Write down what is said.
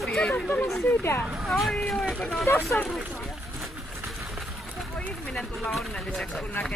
Kato tuolla sydän. Oi, oi, kun on Tässä on onnellisia. Voi ihminen tulla onnelliseksi, kun näkee.